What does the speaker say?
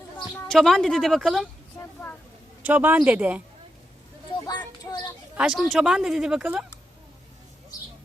Çoban dede de bakalım. Çoban dede. Çoban, çoban. Aşkım çoban dede de bakalım.